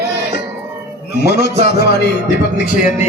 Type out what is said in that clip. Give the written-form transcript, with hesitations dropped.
मनोज जाधव आणि दीपक निक्षे यांनी.